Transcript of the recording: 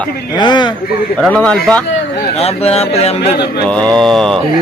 ഒരെണ്ണം 40. 40, 40, 50. ഓ.